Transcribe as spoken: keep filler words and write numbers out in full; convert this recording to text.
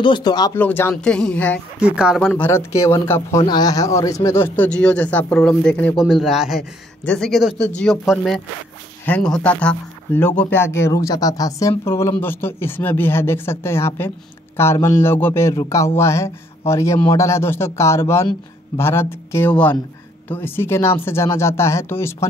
दोस्तों आप लोग जानते ही हैं कि कार्बन भरत के वन का फ़ोन आया है और इसमें दोस्तों जियो जैसा प्रॉब्लम देखने को मिल रहा है। जैसे कि दोस्तों जियो फ़ोन में हैंग होता था, लोगों पे आके रुक जाता था, सेम प्रॉब्लम दोस्तों इसमें भी है। देख सकते हैं यहाँ पे कार्बन लोगो पे रुका हुआ है और ये मॉडल है दोस्तों कार्बन भरत के वन, तो इसी के नाम से जाना जाता है। तो इस फोन।